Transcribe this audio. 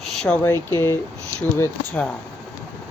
সবাইকে শুভেচ্ছা।